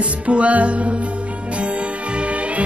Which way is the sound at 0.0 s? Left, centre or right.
Right.